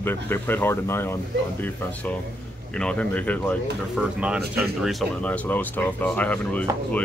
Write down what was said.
They played hard tonight on defense, so I think they hit like their first 9 or 10 threes some of the night, so that was tough. I haven't really